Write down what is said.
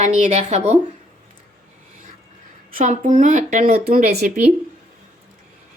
বানিয়ে দেখাবো। সম্পূর্ণ একটা নতুন রেসিপি।